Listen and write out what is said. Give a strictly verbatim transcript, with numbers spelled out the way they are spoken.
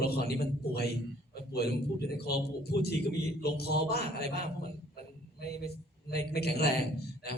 ละครนี้มันป่วยมันป่วยแล้วมันพูดอยู่ในคอพูดทีก็มีลงคอบ้างอะไรบ้างเพราะมันมันไม่ไม่ไม่ไม่แข็งแรงนะ